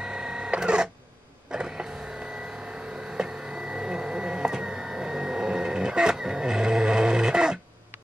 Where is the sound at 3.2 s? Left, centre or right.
Centre.